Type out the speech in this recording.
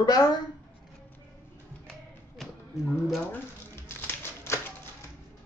Grubauer. Grubauer.